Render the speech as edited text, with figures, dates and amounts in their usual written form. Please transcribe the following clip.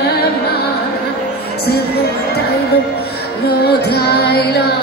זה לא די לו, לא די.